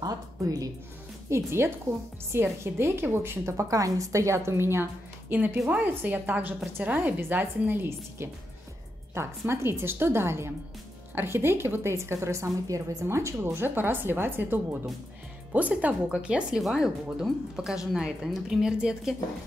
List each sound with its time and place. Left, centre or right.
0.0 s a woman's voice: right
1.3 s speech: right
5.3 s a woman's voice: right
9.2 s speech: right
13.0 s speech: right
13.5 s a woman's voice: right; by 19.1 s centre